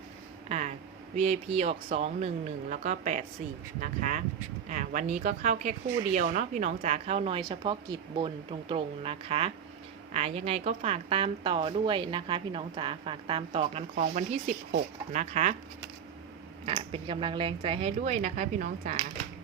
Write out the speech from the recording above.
VIP ออก 211 แล้วก็ 84 นะคะ วันนี้ก็เข้าแค่คู่เดียวเนาะพี่น้องจ๋าเข้านอยเฉพาะกิจบนตรงๆนะคะ ยังไงก็ฝากตามต่อด้วยนะคะ พี่น้องจ๋าฝากตามต่อกันของวันที่ 16 นะคะ เป็นกำลังแรงใจให้ด้วยนะคะ พี่น้องจ๋า